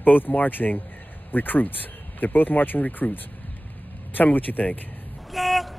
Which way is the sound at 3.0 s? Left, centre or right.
Left.